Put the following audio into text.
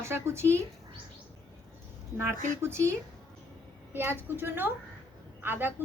শসা কুচি, নারকেল কুচি, পেঁয়াজ কুচোনো, আদা।